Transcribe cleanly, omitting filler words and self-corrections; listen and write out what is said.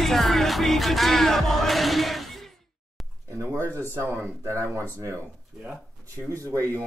In the words of someone that I once knew, Yeah? choose the way you